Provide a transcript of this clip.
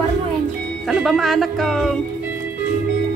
Salo ba maanak ko?